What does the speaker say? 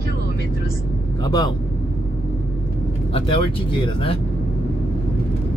Quilômetros. Tá bom. Até Ortigueiras, né?